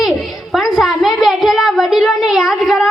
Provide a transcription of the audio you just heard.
પણ સામે બેઠેલા વડીલોને યાદ.